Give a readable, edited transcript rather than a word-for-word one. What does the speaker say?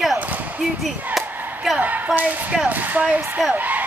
Go, UD, go, Flyers, go, Flyers, go.